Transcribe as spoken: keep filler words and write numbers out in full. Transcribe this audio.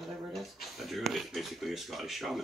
Whatever it is. A druid is basically a Scottish shaman.